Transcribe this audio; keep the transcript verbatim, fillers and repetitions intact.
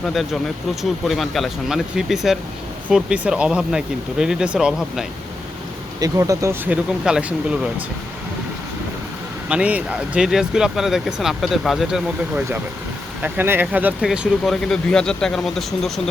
আপনাদের জন্য প্রচুর পরিমাণ কালেকশন, মানে থ্রি পিসের ফোর পিসের অভাব নাই, কিন্তু রেডি ড্রেসের অভাব নাই। এই ঘরটাতেও সেরকম কালেকশনগুলো রয়েছে। মানে যে ড্রেসগুলো আপনারা দেখতেছেন আপনাদের বাজেটের মধ্যে হয়ে যাবে। এখানে এক হাজার থেকে শুরু করে কিন্তু দুই হাজার টাকার মধ্যে সুন্দর সুন্দর।